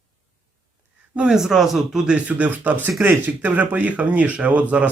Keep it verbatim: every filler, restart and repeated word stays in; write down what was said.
Ну, він зразу туди-сюди в штаб. Секретчик, ти вже поїхав? Ні, ще, от зараз.